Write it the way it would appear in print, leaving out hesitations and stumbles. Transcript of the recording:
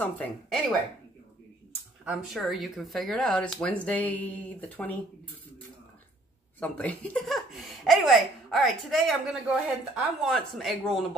Something. Anyway, I'm sure you can figure it out. It's Wednesday the 20 something. Anyway, all right, today I'm going to go ahead and I want some egg roll in a